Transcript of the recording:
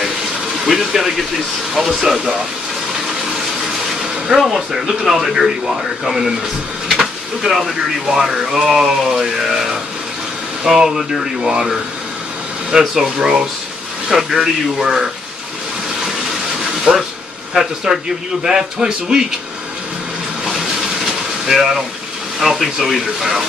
We just got to get all the suds off. They're almost there. Look at all the dirty water coming in this. Look at all the dirty water. Oh yeah. All the dirty water. That's so gross. Look how dirty you were. First, have to start giving you a bath twice a week. Yeah, I don't think so either, pal.